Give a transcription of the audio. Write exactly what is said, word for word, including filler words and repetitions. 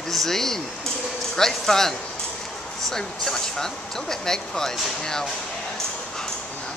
Magazine. It's great fun. So, so much fun. It's all about magpies and how, you know,